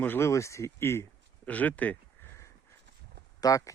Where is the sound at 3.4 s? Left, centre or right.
Left.